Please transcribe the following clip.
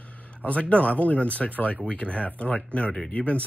I was like, no, I've only been sick for like a week and a half. They're like, no, dude, you've been